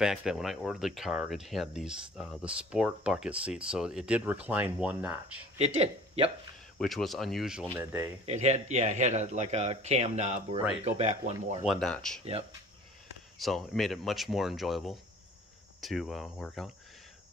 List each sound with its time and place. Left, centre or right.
0.0 s speech: centre
5.8 s speech: right
6.8 s speech: centre
8.3 s speech: right
11.6 s speech: centre
13.4 s speech: centre